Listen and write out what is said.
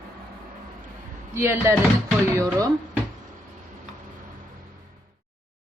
Diğerlerini koyuyorum.